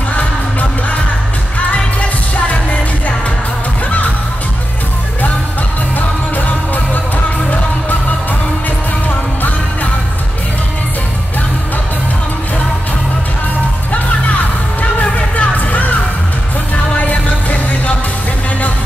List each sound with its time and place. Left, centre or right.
0.1 s music: left
5.9 s music: left
14.8 s music: left
17.0 s music: left